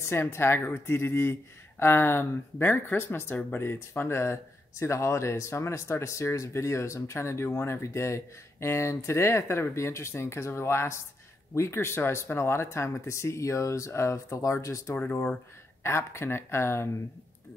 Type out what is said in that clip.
Sam Taggart with D2D. Merry Christmas to everybody. It's fun to see the holidays. So I'm going to start a series of videos. I'm trying to do one every day. And today I thought it would be interesting because over the last week or so, I spent a lot of time with the CEOs of the largest door-to-door app